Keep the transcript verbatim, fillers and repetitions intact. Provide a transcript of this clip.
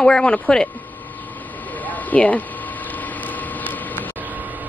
Where I want to put it. Yeah.